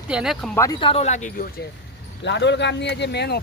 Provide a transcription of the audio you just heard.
તેને ખંભાતી તારો લાગી ગયો છે. લાડોલ ગામની જે મેન.